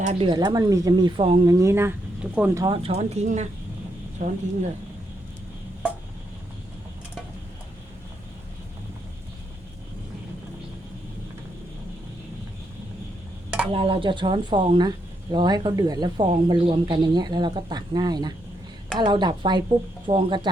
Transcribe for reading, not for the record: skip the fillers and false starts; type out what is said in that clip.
ลาเดือดแล้วมันจะมีฟองอย่างนี้นะทุกคนช้อนทิ้งนะ ช้อนทิ้งเลย เวลาเราจะช้อนฟองนะรอให้เขาเดือดแล้วฟองมารวมกันอย่างเงี้ยแล้วเราก็ตักง่ายนะ ถ้าเราดับไฟปุ๊บฟองกระจาย